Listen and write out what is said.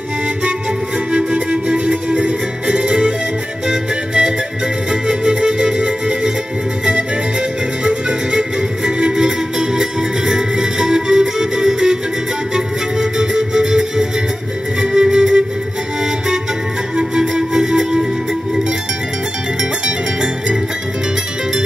(no speech)